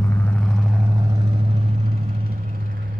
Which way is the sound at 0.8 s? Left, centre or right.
Centre.